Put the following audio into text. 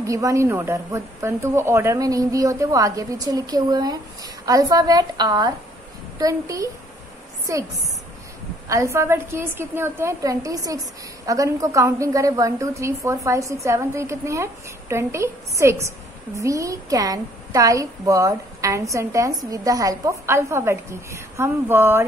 Given in order, परंतु वो order में नहीं दिए होते, वो आगे पीछे लिखे हुए हैं। Alphabet are 26। Alphabet keys कितने होते हैं? 26। अगर इनको काउंटिंग करें 1 2 3 4 5 6 7, तो ये कितने हैं? 26। We can type word and sentence with the help of alphabet key. हम वर्ड